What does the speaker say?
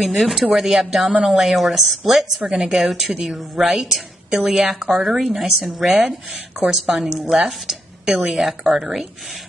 We move to where the abdominal aorta splits. We're going to go to the right iliac artery, nice and red, corresponding left iliac artery.